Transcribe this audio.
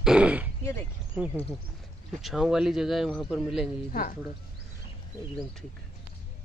ये देखिए। जो छाँव वाली जगह है वहाँ पर मिलेंगे। इधर हाँ। थोड़ा एकदम ठीक।